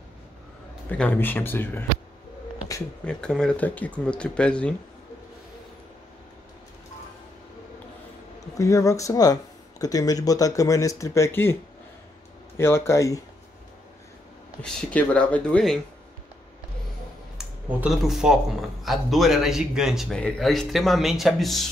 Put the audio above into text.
Vou pegar minha bichinha pra vocês verem. Minha câmera tá aqui com meu tripézinho. Eu queria gravar com o celular, porque eu tenho medo de botar a câmera nesse tripé aqui e ela cair. E se quebrar vai doer, hein? Voltando pro foco, mano. A dor era gigante, velho. Era extremamente absurda.